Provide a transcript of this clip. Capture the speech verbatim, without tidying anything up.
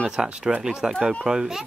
Attached directly to that GoPro.